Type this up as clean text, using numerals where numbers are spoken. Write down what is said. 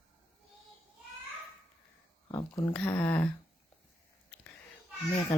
ขอบคุณค่ะ แม่ก